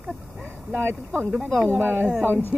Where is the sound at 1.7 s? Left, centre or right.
Right.